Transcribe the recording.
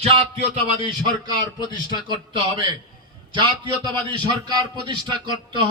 জাতীয়তাবাদী সরকার প্রতিষ্ঠা করতে হবে, জাতীয়তাবাদী সরকার প্রতিষ্ঠা করতে।